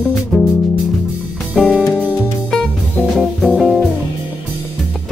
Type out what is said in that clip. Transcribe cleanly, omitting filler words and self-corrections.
(no speech)